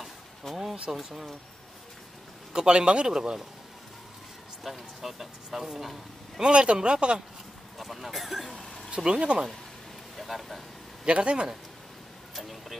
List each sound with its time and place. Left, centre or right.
0.0 s a sound: centre
0.9 s speech: centre
2.5 s speech: right
3.1 s speech: right
4.6 s speech: centre
6.4 s speech: right
7.8 s speech: centre
8.5 s a sound: left
8.9 s speech: right
10.1 s vehicle: centre
11.1 s speech: right
12.4 s speech: centre